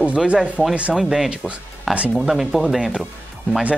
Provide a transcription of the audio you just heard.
Os dois iPhones são idênticos, assim como também por dentro, mas é